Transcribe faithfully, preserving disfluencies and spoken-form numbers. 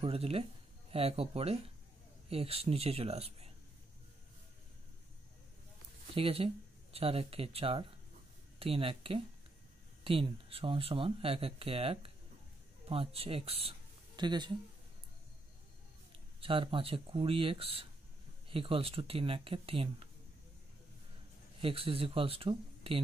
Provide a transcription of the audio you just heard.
করে দিলে এক ওপরে এক্স নিচে চলে আসবে। ঠিক আছে, চার এককে চার, তিন এককে তিন সমান সমান এক এককে এক, পাঁচ এক্স। ঠিক আছে, চার পাঁচে কুড়ি x equals to তিন এককে তিন, x is equals to তিন।